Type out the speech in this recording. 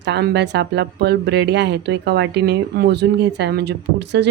आंब्याचा आपला pulp ready आहे, तो एका वाटीने मोजून घ्यायचा आहे. म्हणजे पुढचं जे